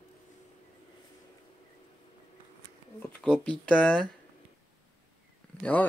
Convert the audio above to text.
Odklopíte. Jo,